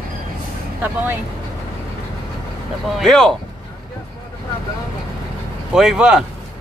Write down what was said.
Tá bom aí. Tá bom aí. Viu? Oi, Ivan.